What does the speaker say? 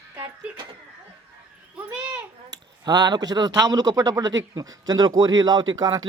Kartik mummy. हा, नको शेतात थांबू नको, पटापट ती चंद्रकोर ही लावते कानातले.